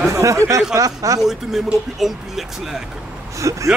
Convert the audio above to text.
En je gaat nooit en nimmer op je oompie Lex lijken. Ja.